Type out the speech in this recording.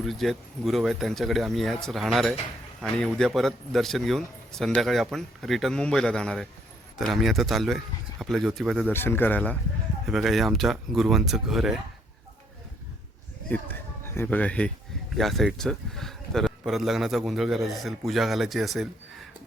गुरुजी आहेत, गुरव आहेत, त्यांच्याकडे आम्ही याच राहणार आहे आणि उद्या परत दर्शन घेऊन संध्याकाळी आपण रिटर्न मुंबईला जाणार आहे. तर आम्ही आता चाललो आहे आपल्या ज्योतिबाचं दर्शन करायला. हे बघा, हे आमच्या गुरुवांचं घर आहे इथे. हे बघा, हे या साईडचं. तर परत लग्नाचा गोंधळ करायचा असेल, पूजा घालायची असेल.